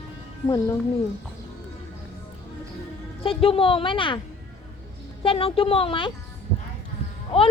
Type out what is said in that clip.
เหมือนน้องนิว ใช่จูโมงไหมน่ะ ใช่น้องจูโมงไหม โอ้ย